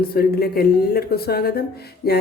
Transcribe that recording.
വേൾഡിലേക്ക് എല്ലാവർക്കും സ്വാഗതം. ഞാൻ